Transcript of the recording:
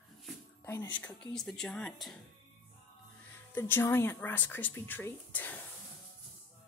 Danish cookies, the giant Rice Krispie treat.